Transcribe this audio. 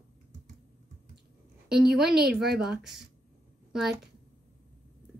And you won't need Robux. Like,